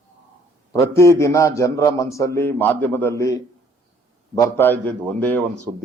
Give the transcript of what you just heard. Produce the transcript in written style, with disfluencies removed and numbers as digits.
ಪ್ರತಿದಿನ ಜನರ ಮನಸ್ಸಲ್ಲಿ, ಮಾಧ್ಯಮದಲ್ಲಿ ಬರ್ತಾ ಇದ್ದಿದ್ದು ಒಂದೇ ಒಂದು ಸುದ್ದಿ.